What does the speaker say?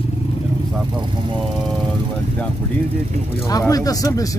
مسافر خو مو والدان خو ډېر دي، خو یو هغوی ته څه.